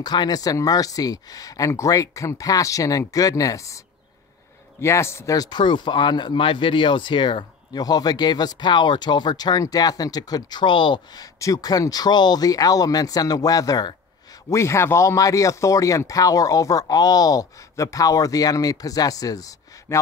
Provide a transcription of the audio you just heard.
Kindness and mercy and great compassion and goodness. Yes, there's proof on my videos here. Yehovah gave us power to overturn death and to control the elements and the weather. We have almighty authority and power over all the power the enemy possesses. Now,